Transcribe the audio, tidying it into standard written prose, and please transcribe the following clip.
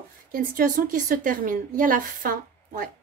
Il y a une situation qui se termine. Il y a la fin. Ouais.